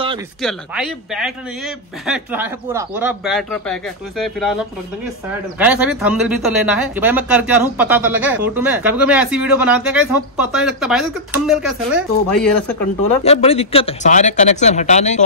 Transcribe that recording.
इसके अलग। भाई बैट नहीं है, बैट रहा है पूरा पूरा बैटरी पैक है। तो इसे फिलहाल हम रख देंगे साइड में। गाइस अभी थंबनेल भी तो लेना है कि भाई मैं कर क्या रहा हूँ पता तो लगे फोटो में। कभी कभी ऐसी वीडियो बनाते हैं गाइस, हमें पता ही लगता है भाई इसका थंबनेल कैसे ले। तो भाई ये रहा इसका कंट्रोलर। यार बड़ी दिक्कत है सारे कनेक्शन हटाने। तो।